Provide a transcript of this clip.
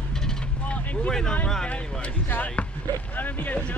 We're Well, and keep in mind, waiting on Ryan anyway. He's Scott, late. I don't know if you guys know.